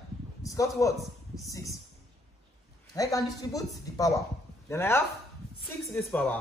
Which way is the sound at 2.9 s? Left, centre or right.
Centre.